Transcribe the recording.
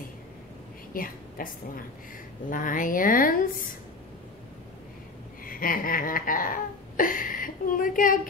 Yeah, that's the line. Lions. Look how